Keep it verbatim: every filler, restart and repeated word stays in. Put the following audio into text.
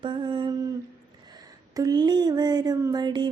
துள்ளி வரும் வடி.